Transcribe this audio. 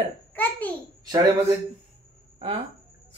कधी? शाळेमध्ये. आ?